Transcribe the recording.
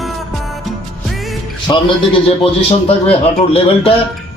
সামনের দিকে যে পজিশন থাকবে, হাঁটুর লেভেলটা।